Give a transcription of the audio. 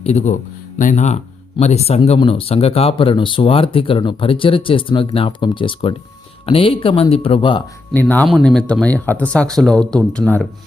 ఇదిగో నైనా మరి సంఘమును, సంఘ కాపరును, సువార్థికులను పరిచర్య చేస్తున్న జ్ఞాపకం చేసుకోండి. అనేక మంది ప్రభా నీ నామ నిమిత్తమై హతసాక్షులు అవుతూ ఉంటున్నారు.